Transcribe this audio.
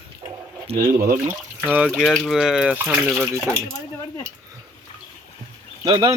ভালো হবে না? হ্যাঁ, গিরাজগুলো সামনে বা দিতে হবে। দাঁড়ান।